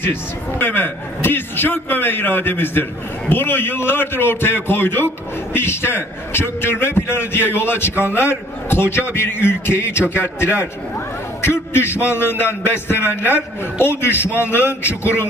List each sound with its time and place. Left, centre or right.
0.0 s a man's voice: left